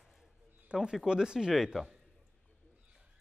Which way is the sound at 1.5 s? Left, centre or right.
Centre.